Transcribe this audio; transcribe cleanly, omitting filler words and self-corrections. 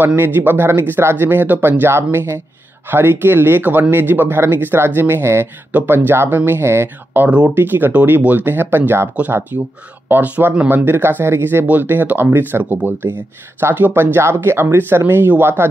वन्य जीव अभ्यारण्य किस राज्य में है? तो पंजाब में है। हरिके लेक वन्य जीव अभ्यारण्य किस राज्य में है? तो पंजाब में है। और रोटी की कटोरी बोलते हैं पंजाब को साथियों। और स्वर्ण मंदिर का शहर किसे बोलते हैं? तो अमृतसर को बोलते हैं। साथियों पंजाब के अमृतसर में ही हुआ था।